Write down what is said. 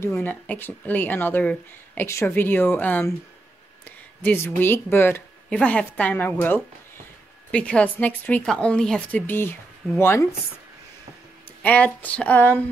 Doing actually another extra video this week, but if I have time I will, because next week I only have to be once at